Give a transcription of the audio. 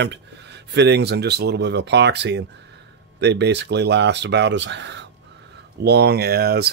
Fittings and just a little bit of epoxy, and they basically last about as long as